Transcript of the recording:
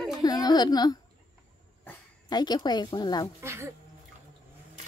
No, mejor no. Hay que juegue con el agua.